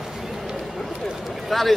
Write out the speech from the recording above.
That is.